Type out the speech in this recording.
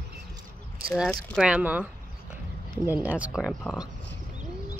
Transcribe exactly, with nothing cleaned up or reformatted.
So that's Grandma, and then that's Grandpa.